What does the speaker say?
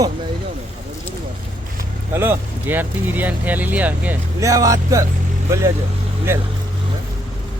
Hello. ઘેરથી હિરિયાન ઠેલી લે કે. લે, વાત કર, ભલે છે, લે લે.